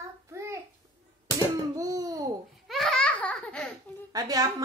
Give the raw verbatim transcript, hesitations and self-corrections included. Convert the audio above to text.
लिंबू. अभी आप.